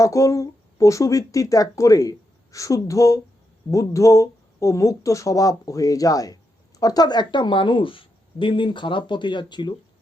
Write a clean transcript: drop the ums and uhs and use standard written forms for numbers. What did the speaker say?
সকল পশুবৃত্তি ত্যাগ করে শুদ্ধ, বুদ্ধ ও মুক্ত স্বভাব হয়ে যায়। অর্থাৎ একটা মানুষ দিন দিন খারাপ পথে যাচ্ছিল।